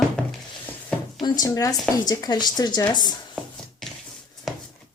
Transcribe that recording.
Bunun için biraz iyice karıştıracağız.